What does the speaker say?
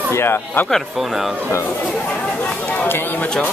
Yeah, I'm kind of full now, so. Can't eat much else?